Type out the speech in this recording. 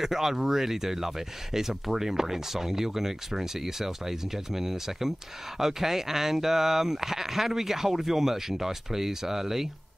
I really do love it. It's a brilliant, brilliant song, and you're going to experience it yourselves, ladies and gentlemen, in a second. Okay, and how do we get hold of your merchandise, please, Lee?